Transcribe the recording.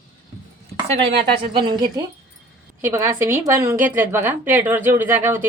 सगळे मी आता असेच बनवून घेते. हे बघा, असे मी बनवून घेतलेत बघा. प्लेटवर जेवढी जागा होती.